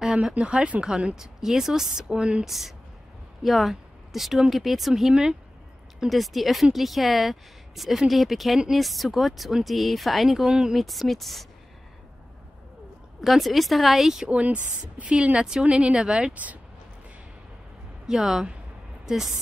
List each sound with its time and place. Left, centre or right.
0.0 s a sound: centre
0.3 s speech: right
2.4 s speech: centre
6.0 s speech: centre
10.8 s speech: centre
13.2 s speech: centre
14.2 s speech: right
18.0 s speech: centre